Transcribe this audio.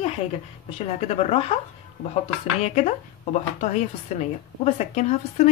حاجة. بشيلها كده بالراحة وبحط الصينية كده وبحطها هي في الصينية وبسكنها في الصينية.